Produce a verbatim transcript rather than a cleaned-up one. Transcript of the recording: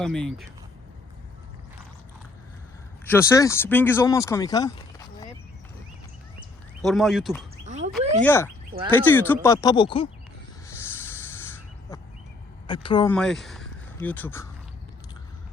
Coming. Jose, spring is almost coming, huh? For my YouTube. Yeah. Wow. Petty YouTube, but Paboku. I pro my YouTube.